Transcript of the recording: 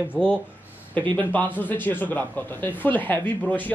वो तकरीबन 500 से 600 ग्राम का होता है। Full heavy ब्रोशिया।